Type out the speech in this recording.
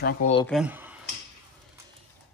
Trunk will open.